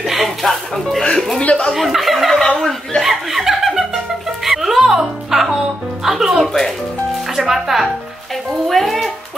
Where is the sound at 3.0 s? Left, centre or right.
Centre.